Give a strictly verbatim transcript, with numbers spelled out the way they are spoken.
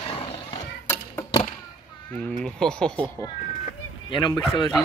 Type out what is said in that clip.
No. Jenom bych chtěl říct,